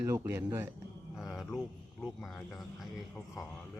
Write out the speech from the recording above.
ลูกเรียนด้วย ลูกมาจะให้เขาขอเรื่อง